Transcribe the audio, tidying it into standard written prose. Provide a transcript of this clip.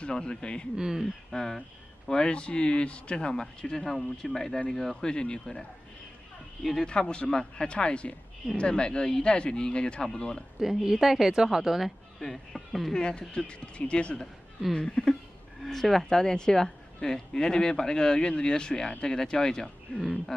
装饰可以。嗯，我还是去镇上吧，去镇上我们去买一袋那个灰水泥回来，因为这个踏不实嘛，还差一些，再买个一袋水泥应该就差不多了。对，一袋可以做好多呢。对，这个还挺结实的。嗯，去吧，早点去吧。对，你在这边把那个院子里的水啊，再给它浇一浇。嗯。